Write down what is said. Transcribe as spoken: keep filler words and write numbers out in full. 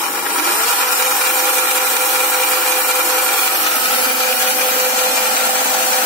(no speech)